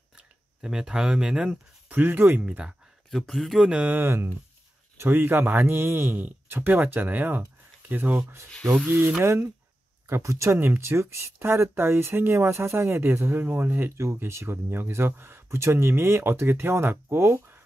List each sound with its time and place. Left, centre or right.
0.6 s speech: centre
1.9 s speech: right
2.4 s speech: centre
3.1 s speech: centre
3.7 s speech: right
4.0 s speech: right
6.1 s speech: right
8.2 s speech: right
10.0 s speech: right
13.4 s speech: right
14.1 s speech: right